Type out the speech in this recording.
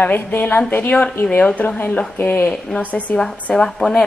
Través del anterior y de otros en los que no sé si se va a exponer.